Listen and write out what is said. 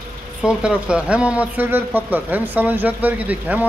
Sol tarafta hem amortisörler patlak, hem salıncaklar gidik, hem